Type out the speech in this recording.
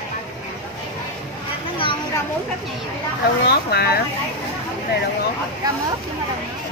Nó ngon hơn rau muống rất nhiều. Rau ngót mà. Đây rau ngót. Rau mớp chứ không phải rau ngót.